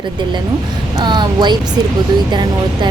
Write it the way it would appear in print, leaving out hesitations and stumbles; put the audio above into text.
ಥರದ್ದೆಲ್ಲನೂ wipes ಇರ್ಬೋದು, ಈ ಥರ ನೋಡ್ತಾ.